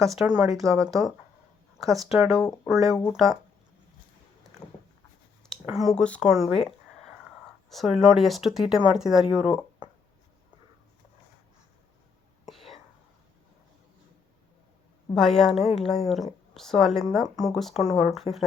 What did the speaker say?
Custard ಮಾಡಿದ್ಲು ಅವತ್ತು. Custard, ಒಳ್ಳೆ ಊಟ ಮುಗಿಸ್ಕೊಂಡ್ವಿ. ಸೊ ಇಲ್ಲಿ ನೋಡಿ ಎಷ್ಟು ತೀಟೆ ಮಾಡ್ತಿದ್ದಾರೆ ಇವರು. ಭಯನೇ ಇಲ್ಲ ಇವ್ರಿಗೆ. ಸೊ ಅಲ್ಲಿಂದ ಮುಗಿಸ್ಕೊಂಡು ಹೊರಟ್ವಿ.